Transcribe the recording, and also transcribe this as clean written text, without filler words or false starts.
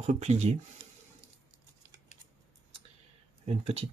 Replier. Une petite